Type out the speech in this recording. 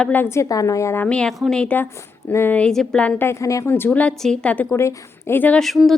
লাগছে তা নয়। আর আমি এখন এই যে প্লান্টটা এখানে এখন ঝুলাচ্ছি, তাতে করে এই জায়গার সুন্দর।